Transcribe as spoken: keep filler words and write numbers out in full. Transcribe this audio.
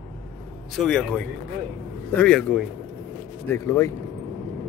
So we are going, we are going. देख लो भाई।